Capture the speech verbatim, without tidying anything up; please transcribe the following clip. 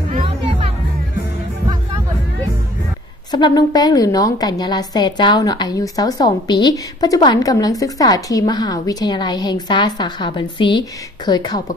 สำหรับน้องแป้งหรือน้องกัญญาลาแซเจ้าเนาะอายุยี่สิบสองปี ปัจจุบันกำลังศึกษาที่มหาวิทยาลัยแห่งชาติสาขาบัญชี เคยเข้าประ